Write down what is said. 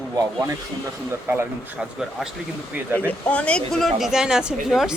Wow, অনেক সুন্দর সুন্দর কালার কিন্তু সাজঘর আসলে কিন্তু পেয়ে যাবেন। অনেকগুলো ডিজাইন আছে ভিউয়ার্স।